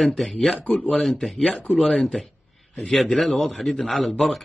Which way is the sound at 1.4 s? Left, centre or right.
Left.